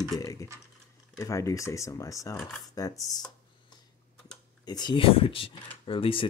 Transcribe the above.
big, if I do say so myself. It's huge, or at least